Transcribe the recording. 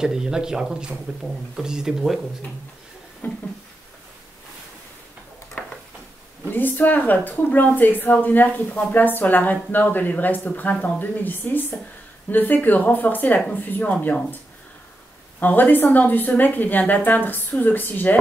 Il y en a qui racontent qu'ils sont complètement comme s'ils étaient bourrés, quoi. L'histoire troublante et extraordinaire qui prend place sur l'arête nord de l'Everest au printemps 2006 ne fait que renforcer la confusion ambiante. En redescendant du sommet qu'il vient d'atteindre sous oxygène,